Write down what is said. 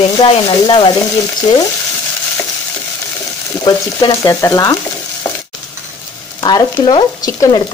வெங்காயம் நல்லா வதங்கிருச்சு. இப்போ சிக்கனை சேர்த்துடலாம். 1/2 கிலோ சிக்கன் எடுத்து.